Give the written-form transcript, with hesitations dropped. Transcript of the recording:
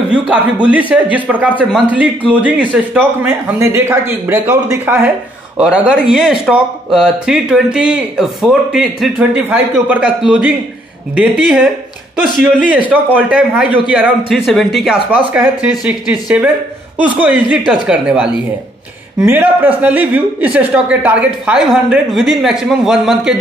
View काफी bullish है। जिस प्रकार से मंथली क्लोजिंग इस स्टॉक में हमने देखा कि ब्रेकआउट दिखा है और अगर ये स्टॉक 324 325 के ऊपर का क्लोजिंग देती है तो surely stock all time high जो कि अराउंड 370 के आसपास का है, 367, उसको इजीली टच करने वाली है। मेरा पर्सनली व्यू इस स्टॉक के target 500 with in maximum 1 month के।